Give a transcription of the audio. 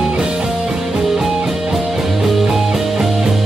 (no speech)